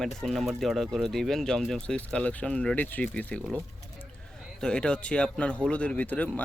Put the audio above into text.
Phone number দিয়ে order করে দিবেন। জমজম Swiss collection ready 3 piece এগুলো। তো এটা হচ্ছে আপনার হলুদের ভিতরে।